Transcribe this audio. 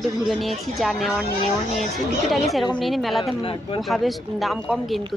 ঘুরে নিয়েছি, যা নেওয়ার নিয়েও নিয়েছি। টুকিটাকি সেরকম নিয়ে মেলাতে ভাবে দাম কম কিন্তু।